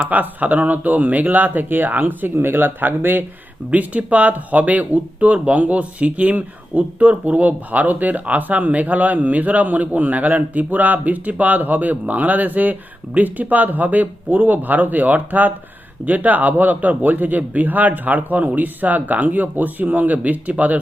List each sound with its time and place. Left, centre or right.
0.0 s speech: right
3.7 s speech: right